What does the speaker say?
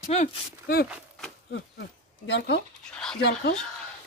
হুম হুম হুম, জল খাও, জল খাও।